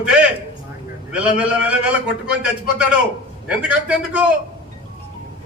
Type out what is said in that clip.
వెల వెల వెల వెల కొట్టుకొని చచ్చిపోతాడు. ఎందుకంతెందుకు?